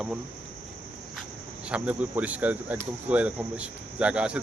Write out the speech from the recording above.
এমন সামনে পুরো পরিষ্কার একদম পুরো এরকম জায়গা আছে।